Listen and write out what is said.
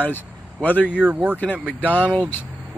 Whether you're working at McDonald's,